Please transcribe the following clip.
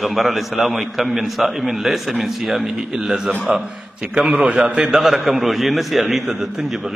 پیغمبر علیه السلام وایي کم من صائم لیس من صیامه الا الظمأ، چې کم روژاتی دغه رقم روژې نسی هغې ته د تنجې.